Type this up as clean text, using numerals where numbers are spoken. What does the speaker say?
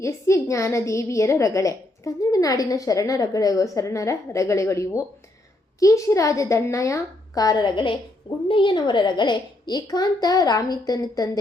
S.A.. ಜ್ಞಾನದೇವಿಯರ ರಗಳೆ. ಕನ್ನಡ ನಾಡಿನ ಶರಣರ ರಗಳೆಗಳಿವು. ಕೇಶಿರಾಜ ದಣ್ಣಯ್ಯಕಾರ ರಗಳೆ, ಗುಂಡಯ್ಯನವರ ರಗಳೆ, ಏಕಾಂತ ರಾಮಿತನ ತಂದೆ.